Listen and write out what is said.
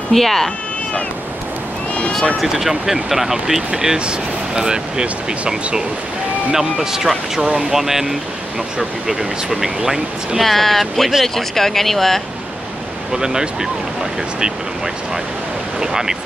Yeah. So I'm excited to jump in. Don't know how deep it is. There appears to be some sort of number structure on one end. I'm not sure if people are going to be swimming lengths. It looks like it's waist People are just going anywhere. Well, then those people look like it's deeper than waist height. Cool. I mean,